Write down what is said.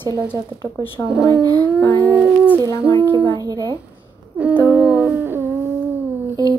ছিল যতটুকু সময় ছিলাম আর কি বাহিরে। তো এই।